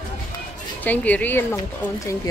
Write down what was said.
ចេញពីរៀនបងប្អូនចេញពី។